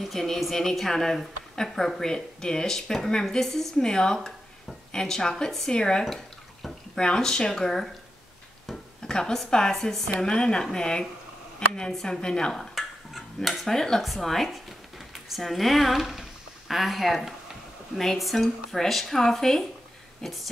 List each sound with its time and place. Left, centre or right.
0.0 s a woman's voice: centre
6.0 s bathtub: centre
7.0 s a woman's voice: centre
9.0 s a woman's voice: centre
10.2 s a woman's voice: centre
12.7 s dishes: centre
14.1 s speech: centre